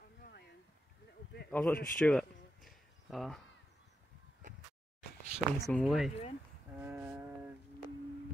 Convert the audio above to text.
I was watching Stuart. Showing some way.